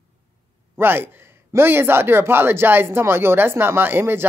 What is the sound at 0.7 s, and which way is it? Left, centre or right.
A woman's voice, right.